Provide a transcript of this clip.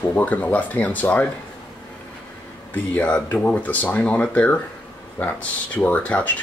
We're working the left-hand side. The door with the sign on it there, that's to our attached.